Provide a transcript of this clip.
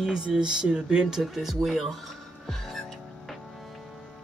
Jesus should have been took this wheel.